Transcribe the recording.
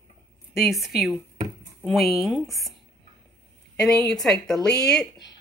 These few wings. And then you take the lid.